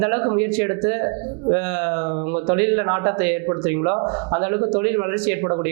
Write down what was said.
அளவுக்கு முயற்சி எடுத்து உங்கள் தொழிலில் நாட்டத்தை ஏற்படுத்துறீங்களோ அந்த அளவுக்கு தொழில் வளர்ச்சி ஏற்படக்கூடிய.